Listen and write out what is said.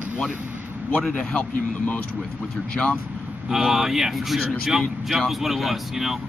What did it help you the most with? With your jump? Or Yeah, for sure. Your speed? Jump was what it was, you know.